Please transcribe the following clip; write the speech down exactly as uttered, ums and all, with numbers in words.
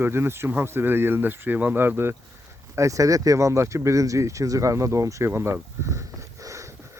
Gördüyünüz kimi hamısı belə yerləşmiş heyvanlardır. Əksəriyyət heyvanlar ki, birinci, ikinci qarına doğmuş heyvanlardır.